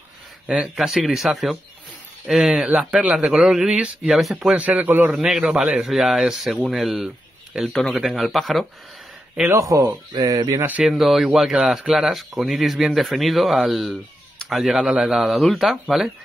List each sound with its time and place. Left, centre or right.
0.7 s speech: centre
2.6 s a man's voice: centre
3.3 s a man's voice: centre
4.0 s speech: centre
4.6 s a man's voice: centre
5.1 s speech: centre
9.5 s speech: right
10.7 s a man's voice: centre
11.0 s speech: centre